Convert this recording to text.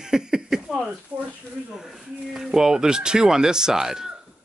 Well, there's 4 screws over here. Well, there's 2 on this side.